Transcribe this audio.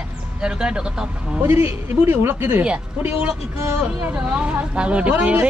Gado-gado ketoprak. Oh, jadi ibu diulek gitu ya? Iya. Oh, diulek ke. Iya dong, harus Orang Kalau di piring.